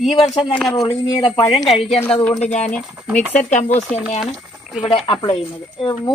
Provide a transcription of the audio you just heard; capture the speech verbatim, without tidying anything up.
ഈ വർഷം തന്നെ റൊളീനിയയുടെ പഴം കഴിക്കേണ്ടത് കൊണ്ട് ഞാൻ മിക്സഡ് കമ്പോസ്റ്റ് തന്നെയാണ് ഇവിടെ അപ്ലൈ ചെയ്യുന്നത്.